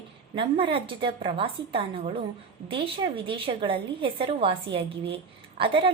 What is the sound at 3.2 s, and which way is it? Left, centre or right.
A woman's voice, right.